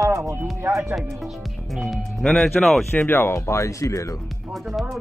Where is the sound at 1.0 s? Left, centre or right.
Centre.